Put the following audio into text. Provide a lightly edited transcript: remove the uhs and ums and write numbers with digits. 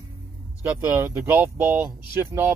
It's got the golf ball shift knob.